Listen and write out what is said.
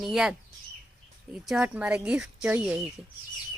યાદ. ઈ ઝટ મારે ગિફ્ટ જોઈએ ઈ કે.